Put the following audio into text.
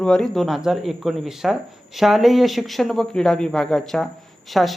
2019 शालेय शिक्षण व क्रीडा विभागाच्या शासन.